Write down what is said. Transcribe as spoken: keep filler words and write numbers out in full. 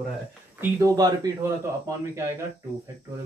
रहा है, टी दो बार रिपीट हो रहा है, तो अपॉन में क्या आएगा? Two factorial.